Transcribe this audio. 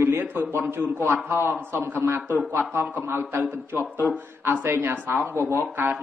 លាធ្វើបុណ្យជូនគាត់ផង សុំខមាទោសគាត់ផង កុំឲ្យទៅទាំងជាប់ទោសអាសេងអាសោងវវកើត។